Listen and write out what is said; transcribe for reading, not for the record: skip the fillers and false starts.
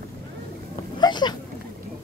Hala.